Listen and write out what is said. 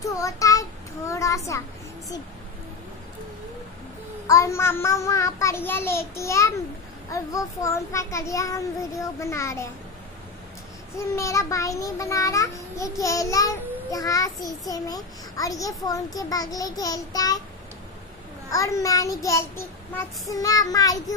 छोटा थोड़ा सा। और मामा वहाँ पर यह लेती है और वो फोन पर करिए, हम वीडियो बना रहे हैं। सिर्फ मेरा भाई नहीं बना रहा, ये खेल रहा है यहाँ शीशे में और ये फोन के बगले खेलता है और मैं नहीं खेलती। मैं मार।